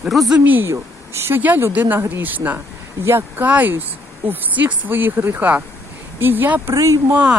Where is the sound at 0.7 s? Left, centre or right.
Right.